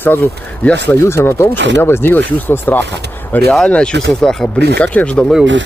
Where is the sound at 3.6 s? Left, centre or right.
Left.